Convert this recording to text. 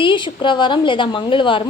శుక్రవారం లేదా మంగళవారం.